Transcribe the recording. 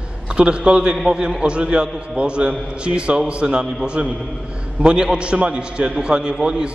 Którychkolwiek bowiem ożywia Duch Boży, ci są synami Bożymi. Bo nie otrzymaliście ducha niewoli.